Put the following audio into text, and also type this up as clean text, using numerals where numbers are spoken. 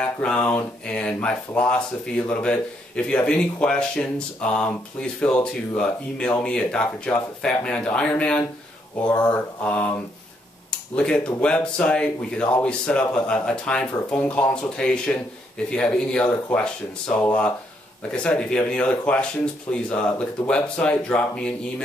Background and my philosophy a little bit. If you have any questions, please feel to email me at Dr. Jeff at Fatman to Ironman, or look at the website. We could always set up a time for a phone consultation if you have any other questions. So like I said, if you have any other questions, please look at the website, drop me an email.